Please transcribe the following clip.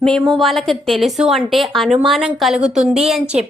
మేము వాళ్ళకి తెలుసు అంటే అనుమానం కలుగుతుంది అని చెప్పి.